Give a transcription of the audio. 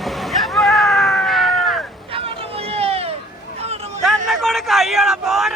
തന്നെ കൊണ്ട് കഴിയണം. പോരാ.